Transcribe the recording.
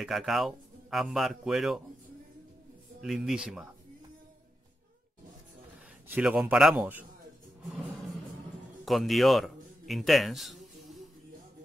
Cacao, ámbar, cuero, lindísima. Si lo comparamos con Dior Intense,